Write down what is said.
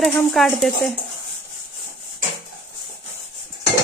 हम काट देते हैं।